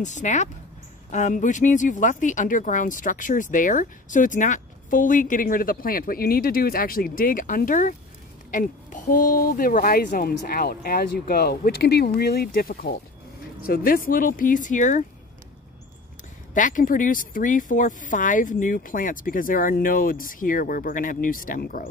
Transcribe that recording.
Snap, which means you've left the underground structures there, so it's not fully getting rid of the plant. What you need to do is actually dig under and pull the rhizomes out as you go, which can be really difficult. So this little piece here, that can produce 3, 4, 5 new plants because there are nodes here where we're going to have new stem growth.